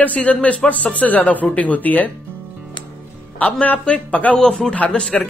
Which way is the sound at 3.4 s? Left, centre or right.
Left.